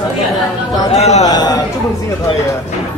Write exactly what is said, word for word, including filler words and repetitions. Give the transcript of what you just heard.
À, chúc mừng sinh nhật thầy.